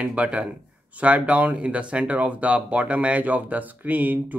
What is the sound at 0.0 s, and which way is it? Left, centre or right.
Speech, right.